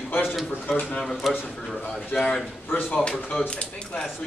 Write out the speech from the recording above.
Question for Coach, and I have a question for Jared. First of all, for Coach, I think last week.